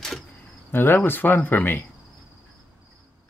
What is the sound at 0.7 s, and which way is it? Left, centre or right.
Cricket, left.